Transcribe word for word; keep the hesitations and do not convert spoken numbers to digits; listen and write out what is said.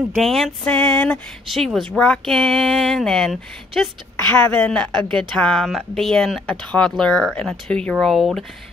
Dancing. She was rocking and just having a good time being a toddler and a two-year-old.